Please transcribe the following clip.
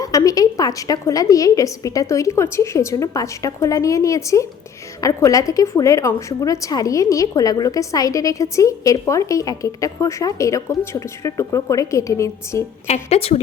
আমি এই 5টা খোলা দিয়েই রেসিপিটা তৈরি করছি, সেজন্য 5টা খোলা নিয়ে নিয়েছি। আর খোলা থেকে ফুলের অংশগুলো ছাড়িয়ে নিয়ে খোলাগুলোকে সাইডে রেখেছি। এরপর এই এক একটা খোসা এরকম ছোট ছোট টুকরো করে কেটে নিচ্ছি। একটা ছুরি।